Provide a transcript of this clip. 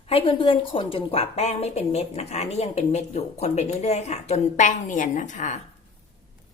ให้เพื่อนๆคนจนกว่าแป้งไม่เป็นเม็ดนะคะ นี่ยังเป็นเม็ดอยู่คนไปเรื่อยๆค่ะ จนแป้งเนียนนะคะ